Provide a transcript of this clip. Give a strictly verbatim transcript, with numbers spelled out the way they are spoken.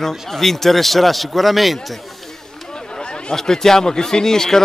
Vi interesserà sicuramente. Aspettiamo che finiscano.